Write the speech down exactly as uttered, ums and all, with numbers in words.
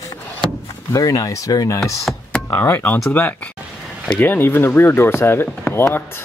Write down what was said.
Very nice, very nice. All right, on to the back. Again, even the rear doors have it. Locked.